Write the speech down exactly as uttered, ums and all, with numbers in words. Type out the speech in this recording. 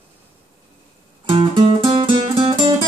(no speech)